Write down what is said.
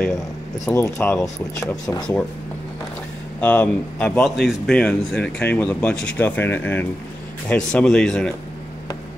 It's a little toggle switch of some sort. I bought these bins and it came with a bunch of stuff in it, and it has some of these in it.